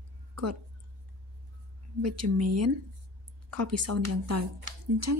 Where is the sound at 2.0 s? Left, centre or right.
Right.